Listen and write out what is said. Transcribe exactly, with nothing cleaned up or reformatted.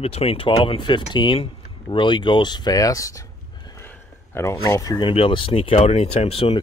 Between twelve and fifteen really goes fast. I don't know if you're gonna be able to sneak out anytime soon to